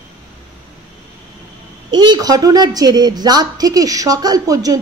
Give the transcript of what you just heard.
এই ঘটনার জেরে রাত থেকে সকাল পর্যন্ত।